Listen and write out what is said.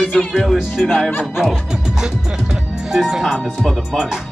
Is the realest shit I ever wrote. This time it's for the money.